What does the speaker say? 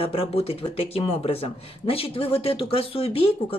Обработать вот таким образом. Значит, вы вот эту косую бейку,